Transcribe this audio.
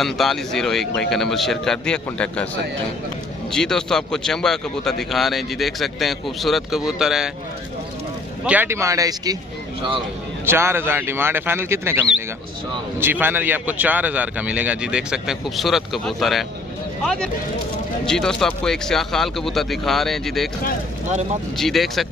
4501 भाई का number share कर दिया, कॉन्टैक्ट कर सकते हैं। जी दोस्तों आपको चंबा कबूतर दिखा रहे हैं जी, देख सकते हैं खूबसूरत कबूतर है। क्या डिमांड है इसकी? 4000 डिमांड है। फाइनल कितने का मिलेगा? जी फाइनल ये आपको 4000 का मिलेगा जी, देख सकते हैं खूबसूरत कबूतर है। जी दोस्तों आपको एक स्याह खाल कबूतर दिखा रहे हैं जी, देख सकते।